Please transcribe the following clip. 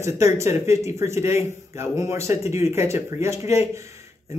It's the third set of 50 for today. Got one more set to do to catch up for yesterday. And